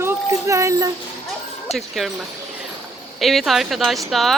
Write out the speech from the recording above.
Çok güzeller. Çekiyorum ben. Evet arkadaşlar.